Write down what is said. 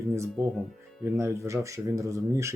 З Богом. Він навіть вважав, що він розумніший.